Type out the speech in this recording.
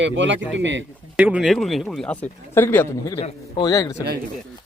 बोला की तुम्ही. इकडून इकडून इकडून असे सर, इकडे या तुम्ही, इकडे. हो, या इकडे सर.